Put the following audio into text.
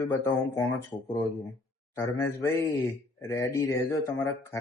બતાવો હું કોનો છોકરો છું. ધર્મેશભાઈ, રેડી રહેજો તમારા.